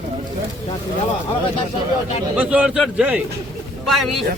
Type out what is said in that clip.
268 જય. 20.